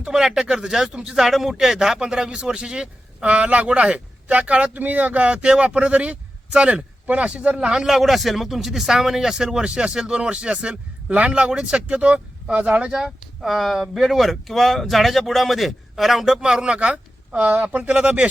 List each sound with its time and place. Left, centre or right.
0.0 s speech: centre
7.6 s speech: centre
7.9 s speech: centre; by 13.0 s right
13.0 s speech: centre; by 17.4 s right
17.4 s speech: right